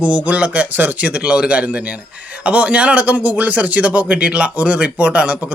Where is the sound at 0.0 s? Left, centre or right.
Right.